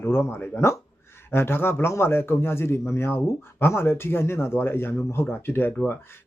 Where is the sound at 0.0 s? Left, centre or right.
Left.